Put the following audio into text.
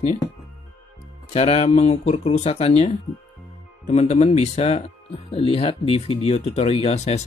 Cara mengukur kerusakannya, teman-teman bisa lihat di video tutorial saya.